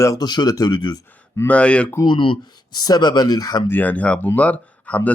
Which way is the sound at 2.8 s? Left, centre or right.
Left.